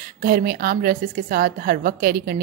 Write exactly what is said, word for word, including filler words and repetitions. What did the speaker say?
घर में आम ड्रेसेस के साथ हर वक्त कैरी करने।